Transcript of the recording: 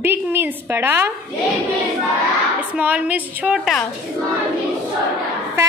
Big means बड़ा, small means छोटा।